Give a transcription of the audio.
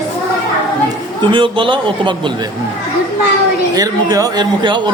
তুমি ওকে বলো, ও তোমাকে বলবে। Good morning. এর মুখে হও, এর মুখে হও। ওর।